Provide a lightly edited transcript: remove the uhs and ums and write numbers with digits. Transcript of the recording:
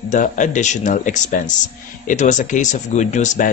The additional expense. It was a case of good news, bad.